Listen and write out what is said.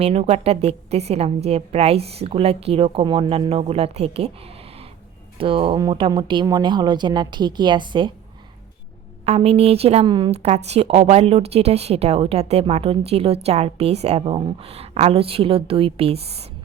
Menu কার্ডটা দেখতেছিলাম যে প্রাইসগুলা কীরকম অন্যান্যগুলা থেকে। তো মোটামুটি মনে হলো যে না, ঠিকই আছে। আমি নিয়েছিলাম কাচ্চি ওভারলোড যেটা, সেটা ওইটাতে মাটন ছিল 4 পিস এবং আলু ছিল 2 পিস।